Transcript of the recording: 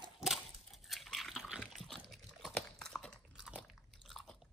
(no speech)